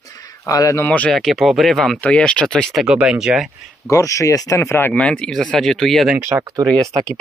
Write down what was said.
Ale no może jak je poobrywam, to jeszcze coś z tego będzie. Gorszy jest ten fragment i w zasadzie tu jeden krzak, który jest taki.